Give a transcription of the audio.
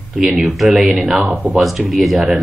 तो ये न्यूट्रल है, यानी ना आपको पॉजिटिव लिए जा रहा है।